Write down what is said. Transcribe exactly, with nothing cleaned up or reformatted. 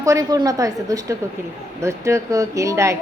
পরিপূর্ণতা হয়েছে দুষ্ট কোকিল, দুষ্ট কোকিল ডাক।